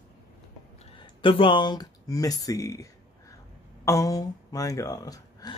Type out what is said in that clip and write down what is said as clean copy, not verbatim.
The Wrong Missy. Oh my god.